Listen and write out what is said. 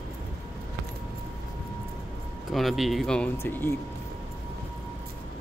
Gonna be going to eat.